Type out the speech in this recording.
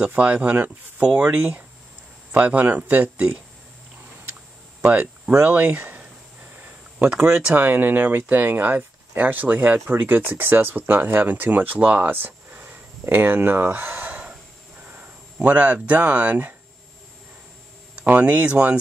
To 540, 550. But really, with grid tying and everything, I've actually had pretty good success with not having too much loss. And what I've done on these ones,